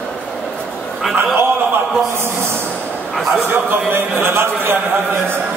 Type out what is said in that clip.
And all of our promises as your government in the last 3.5 years.